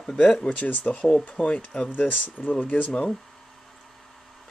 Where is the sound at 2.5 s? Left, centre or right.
Left.